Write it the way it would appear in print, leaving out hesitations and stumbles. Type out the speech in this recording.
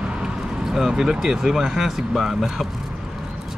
Feeler gauge ซื้อมา 50 บาทนะครับ